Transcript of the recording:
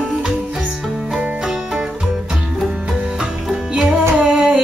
Yeah.